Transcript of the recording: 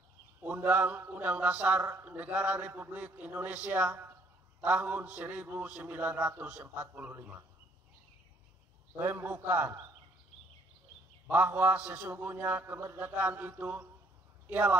Undang-Undang Dasar Negara Republik Indonesia tahun 1945. Pembukaan. Bahwa sesungguhnya kemerdekaan itu ialah